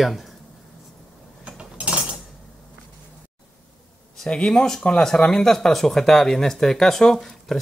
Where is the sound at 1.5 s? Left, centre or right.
Right.